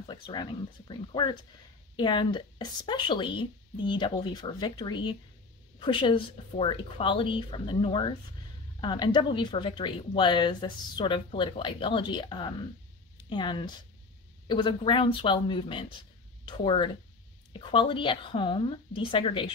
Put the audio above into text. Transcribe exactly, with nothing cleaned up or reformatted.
Surrounding the Supreme Court, and especially the Double V for Victory pushes for equality from the North. Um, and Double V for Victory was this sort of political ideology, um, and it was a groundswell movement toward equality at home, desegregation.